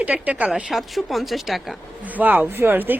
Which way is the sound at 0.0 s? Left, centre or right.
Centre.